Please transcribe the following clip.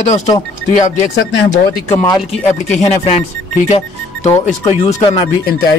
दोस्तों, तो ये आप देख सकते हैं बहुत ही कमाल की एप्लीकेशन है फ्रेंड्स, ठीक है। तो इसको यूज़ करना भी इंतहाई।